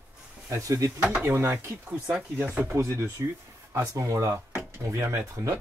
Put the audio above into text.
Elle se déplie et on a un kit coussin qui vient se poser dessus. À ce moment-là, on vient mettre notre